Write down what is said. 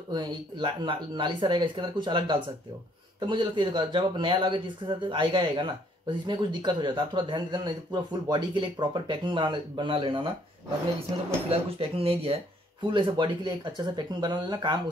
नाली सा रहेगा, इसके अंदर कुछ अलग डाल सकते हो। तो मुझे लगता है देखो जब आप नया लाओगे तो इसके साथ आएगा आएगा ना, बस इसमें कुछ दिक्कत हो जाता है, आप थोड़ा ध्यान देना, नहीं तो पूरा फुल बॉडी के लिए एक प्रॉपर पैकिंग बना लेना ना। बाद में इसमें तो फिलहाल कुछ पैकिंग नहीं दिया है, फुल ऐसे बॉडी के लिए एक अच्छा सा पैकिंग बना लेना, काम।